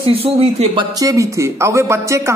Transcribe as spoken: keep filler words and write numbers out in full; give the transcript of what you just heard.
शिशु भी थे, बच्चे भी थे। और वे बच्चे कहाँ?